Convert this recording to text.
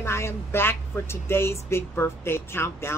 And I am back for today's big birthday countdown.